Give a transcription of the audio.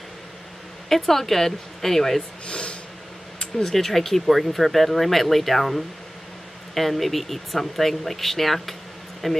It's all good. Anyways, I'm just gonna try to keep working for a bit, and I might lay down and maybe eat something like snack and